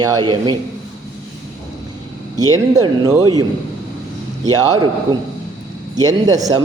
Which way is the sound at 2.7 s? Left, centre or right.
Centre.